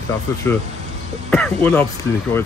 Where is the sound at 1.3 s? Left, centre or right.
Centre.